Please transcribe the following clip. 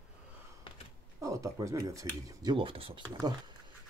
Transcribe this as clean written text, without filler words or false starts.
А вот так возьмем и отсоединим. Делов-то, собственно, да?